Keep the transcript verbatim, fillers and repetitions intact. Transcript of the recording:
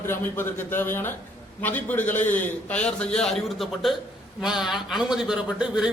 அமைப்பதற்கு தேவையான மதிப்பீடுகளை தயார் செய்ய அறிவுறுத்தப்பட்டு ம- அனுமதி பெறப்பட்டு விரைவில்.